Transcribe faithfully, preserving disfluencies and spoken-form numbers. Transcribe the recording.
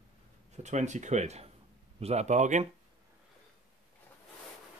For twenty quid. Was that a bargain?